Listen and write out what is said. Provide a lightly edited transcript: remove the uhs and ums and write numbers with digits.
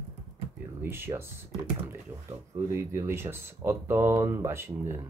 Delicious 이렇게 하면 되죠. The food is delicious. 어떤 맛있는.